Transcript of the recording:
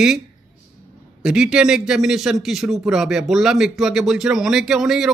Written examination কিসের উপরে হবে? বললাম একটু আগে, বলছিলাম অনেকে অনেক।